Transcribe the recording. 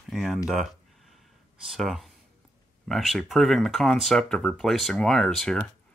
And so I'm actually proving the concept of replacing wires here.